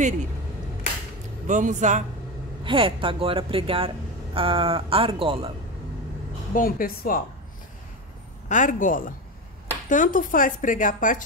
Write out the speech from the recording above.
Vamos à reta agora pregar a argola. Bom, pessoal, a argola. Tanto faz pregar a parte